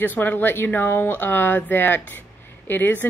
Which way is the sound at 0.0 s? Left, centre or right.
Left.